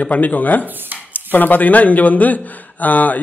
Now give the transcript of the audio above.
பண்ணிக்கோங்க. இப்போ நான் பார்த்தீங்கன்னா இங்கே வந்து